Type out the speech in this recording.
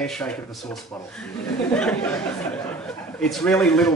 Shake of a sauce bottle. It's really little.